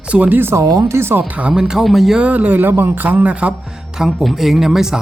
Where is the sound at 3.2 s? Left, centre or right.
Right.